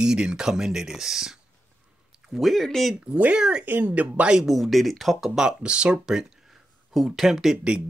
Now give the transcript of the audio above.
Eden come into this? Where in the Bible did it talk about the serpent who tempted the